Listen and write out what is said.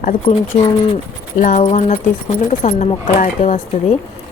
అది కొంచెం లావుగా ఉన్నది తీసుకుంటే ఇంకా సన్న ముక్కలు అయితే వస్తుంది.